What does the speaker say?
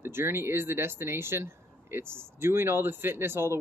The journey is the destination. It's doing all the fitness, all the